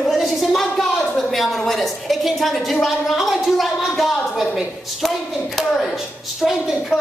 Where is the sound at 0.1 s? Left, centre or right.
Centre.